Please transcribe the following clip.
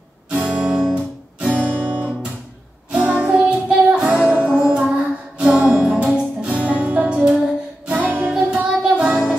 うまくいってるあの子は今日も彼氏と帰宅途中。対局とって。